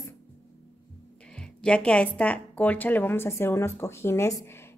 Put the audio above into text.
Ya que a esta colcha le vamos a hacer unos cojines.